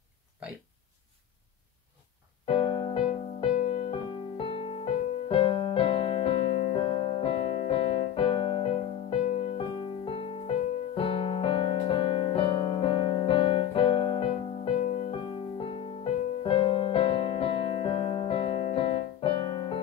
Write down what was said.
Bye.